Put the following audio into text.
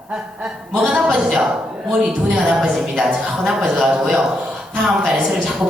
뭐가 나빠지죠? 머리, 두뇌가 나빠집니다. 자꾸 나빠져가지고요. 다음 달에 저를 자꾸.